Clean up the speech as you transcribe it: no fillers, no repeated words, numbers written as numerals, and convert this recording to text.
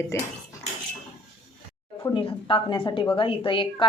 येते. फोडणी टाकण्यासाठी बघा इथं एक.